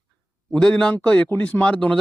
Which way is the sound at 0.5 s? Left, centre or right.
Centre.